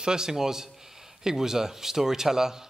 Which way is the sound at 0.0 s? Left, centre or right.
Right.